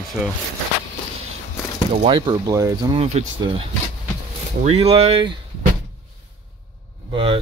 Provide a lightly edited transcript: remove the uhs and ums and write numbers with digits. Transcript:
So the wiper blades, I don't know if it's the relay, but